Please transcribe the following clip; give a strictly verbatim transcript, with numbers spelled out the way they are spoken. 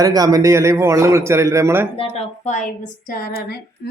Comment അല്ലെങ്കിൽ ഫോണിൽ വിളിച്ചറിയില്ലേ നമ്മളെ. ഇതാട്ടോ, ഫൈവ് സ്റ്റാർ ആണ്.